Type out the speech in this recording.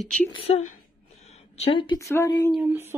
Лечиться, чай пить с вареньем.